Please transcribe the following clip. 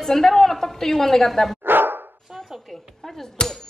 And they don't want to talk to you when they got that. So it's okay. I just do it.